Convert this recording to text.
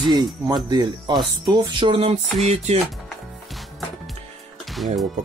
Модель A100 в черном цвете. Я его